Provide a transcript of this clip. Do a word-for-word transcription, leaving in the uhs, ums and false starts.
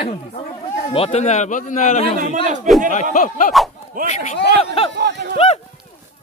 Bota nela, bota nela, João. Vai. Oh, oh. Bota, bota, bota.